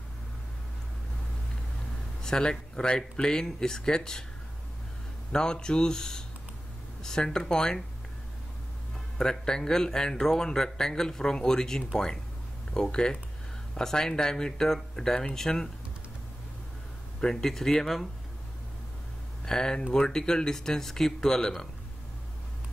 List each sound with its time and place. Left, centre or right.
2.2 s speech: centre
5.3 s speech: centre
9.2 s speech: centre
17.2 s speech: centre
19.4 s speech: centre